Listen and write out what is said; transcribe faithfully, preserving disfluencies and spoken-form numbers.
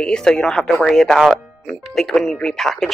So you don't have to worry about like when you repackage.